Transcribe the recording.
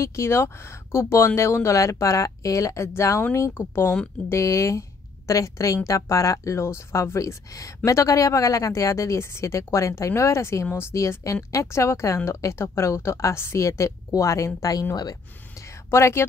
Líquido, cupón de $1 para el Downy, cupón de $3.30 para los Febreze. Me tocaría pagar la cantidad de $17.49. Recibimos 10 en extra, quedando estos productos a $7.49. Por aquí.